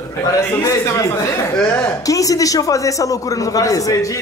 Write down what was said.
Parece isso que você vai fazer? É. Quem se deixou fazer essa loucura na sua cabeça?